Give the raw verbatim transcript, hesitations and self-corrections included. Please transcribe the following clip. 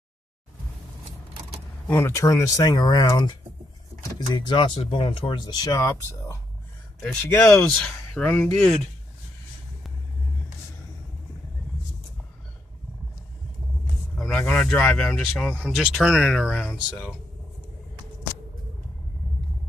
I'm gonna turn this thing around because the exhaust is blowing towards the shop, so there she goes, running good. I'm not gonna drive it, I'm just gonna, I'm just turning it around, so.